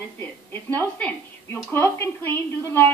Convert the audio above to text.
This is. It's no cinch. You'll cook and clean, do the laundry.